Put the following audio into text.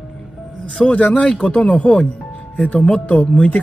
そうじゃないことの方に、もっと向いて。